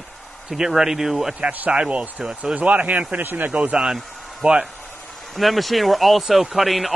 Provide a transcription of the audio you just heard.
to get ready to attach sidewalls to it. So there's a lot of hand finishing that goes on, but on that machine, we're also cutting